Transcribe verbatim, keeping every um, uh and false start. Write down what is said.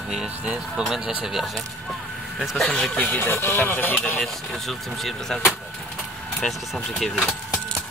Dias, pelo menos nesta viagem. Parece que passamos aqui a vida, passamos a vida nestes últimos dias, passamos a vida. Parece que passamos aqui a vida.